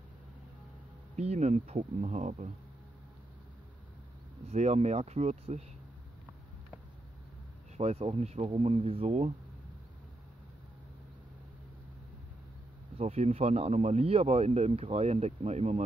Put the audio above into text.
Bienenpuppen habe. Sehr merkwürdig. Ich weiß auch nicht warum und wieso. Ist auf jeden Fall eine Anomalie, aber in der Imkerei entdeckt man immer mal